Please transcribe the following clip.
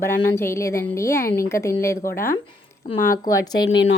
అన్నం చేయలేదండి అండ్ ఇంకా తినలేదు కూడా. మాకు అటు సైడ్ మేము.